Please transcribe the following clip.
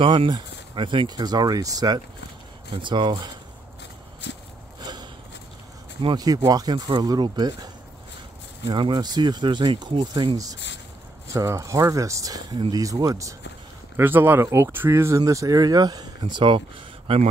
Sun, I think, has already set, and so I'm gonna keep walking for a little bit, and I'm gonna see if there's any cool things to harvest in these woods. There's a lot of oak trees in this area, and so I might